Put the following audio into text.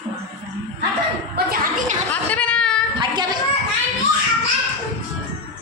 হাত দেবে না। হাত যাবে।